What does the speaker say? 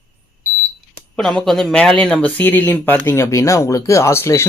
இப்போ நமக்கு வந்து மேலேயும் நம்ம சீரியலையும் பார்த்தீங்க அப்படின்னா உங்களுக்கு ஆசிலேஷன்.